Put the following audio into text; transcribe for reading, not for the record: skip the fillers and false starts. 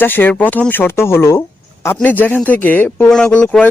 চাষের প্রথম শর্ত হলো আপনি যেখান থেকে পোনাগুলো ক্রয়